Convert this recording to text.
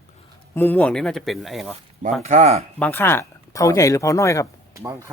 ม่วงๆนี่น่าจะเป็นอะไรอย่างเหรอ บางค่า บางค่าเผาใหญ่หรือเผาน้อยครับ บาง